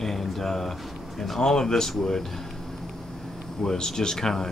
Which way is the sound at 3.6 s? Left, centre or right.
Centre.